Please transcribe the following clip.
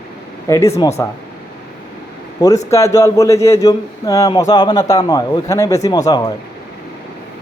Aedes মশা। পরিষ্কার জল বলে যে মশা হবে না তা নয়, ওইখানেই বেশি মশা হয়।